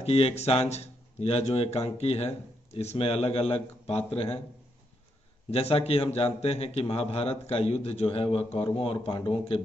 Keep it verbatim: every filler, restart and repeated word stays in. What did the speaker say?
की एक सांझ, यह जो एकांकी है इसमें अलग अलग पात्र हैं। जैसा कि हम जानते हैं कि महाभारत का युद्ध जो है वह कौरवों और पांडवों के।